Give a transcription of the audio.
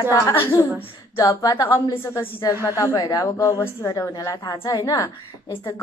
झप्पा त अम्लिसोको सिजनमा तपाईँहरू अब गाउँ बस्तीबाट हुनेलाई थाहा छ होइन, यस्तो।